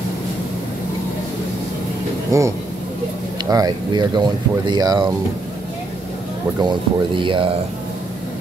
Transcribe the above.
All right, we are going for the, we're going for the